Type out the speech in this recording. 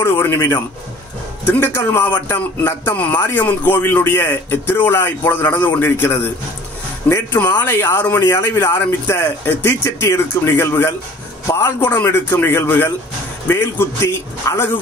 ஒரு நிமிடம். திண்டுக்கல் மாவட்டம் நத்தம் மாரியம்மன் கோவிலுடைய திருவிழா இப்பொழுது நடந்து கொண்டிருக்கிறது. நேற்று மாலை 6 மணி அளவில் ஆரம்பித்த தீச்சட்டி எடுக்கும் நிகழ்வுகள், பால்குடம் எடுக்கும் நிகழ்வுகள், வேல்குத்தி, அழகு.